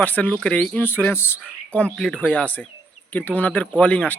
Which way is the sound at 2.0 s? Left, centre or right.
Centre.